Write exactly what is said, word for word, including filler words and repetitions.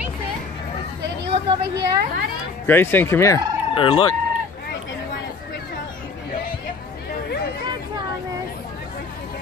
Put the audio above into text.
Can you look over here? Grayson, come here. Or look. All right, then you want to switch out. Yep. Thomas.